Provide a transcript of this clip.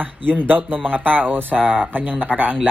Yung doubt ng mga tao sa kanyang nakaraang